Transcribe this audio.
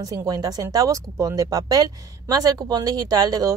50 centavos, cupón de papel, más el cupón digital de 2.